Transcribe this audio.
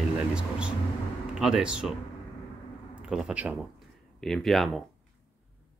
Il discorso. Adesso cosa facciamo? Riempiamo.